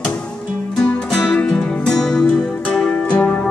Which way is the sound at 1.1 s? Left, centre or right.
Centre.